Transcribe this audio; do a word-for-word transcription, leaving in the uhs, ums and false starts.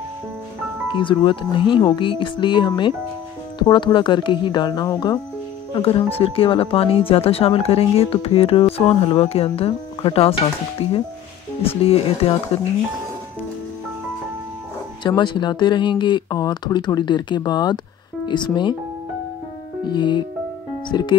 की ज़रूरत नहीं होगी, इसलिए हमें थोड़ा थोड़ा करके ही डालना होगा। अगर हम सिरके वाला पानी ज़्यादा शामिल करेंगे तो फिर सोहन हलवा के अंदर खटास आ सकती है, इसलिए एहतियात करनी है। चम्मच हिलाते रहेंगे और थोड़ी थोड़ी देर के बाद इसमें ये सिरके।